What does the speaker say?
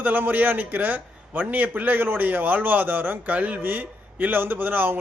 தலைமுறையாக நிற்கிற வன்னிய பிள்ளைகளுடைய வாழ்வாதாரம், கல்வி, இல்லை வந்து பார்த்தீங்கன்னா.